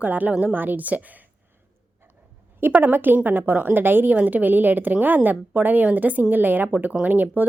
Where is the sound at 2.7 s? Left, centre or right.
Right.